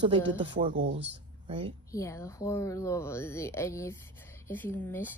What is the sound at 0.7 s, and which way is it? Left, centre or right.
Speech, right.